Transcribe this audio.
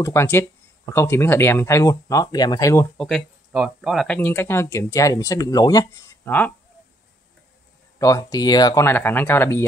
Quang chết. Còn không thì mình có thể đè mình thay luôn. Nó đè mình thay luôn. Ok. Rồi, đó là những cách kiểm tra để mình xác định lỗi nhé. Đó. Rồi thì con này là khả năng cao là bị.